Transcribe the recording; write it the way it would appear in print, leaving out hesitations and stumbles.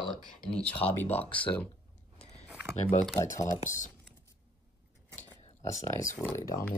Look in each hobby box, so they're both by Topps. That's nice, Willy Adames.